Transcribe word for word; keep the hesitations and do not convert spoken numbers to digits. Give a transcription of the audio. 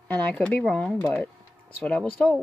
And I could be wrong, but that's what I was told.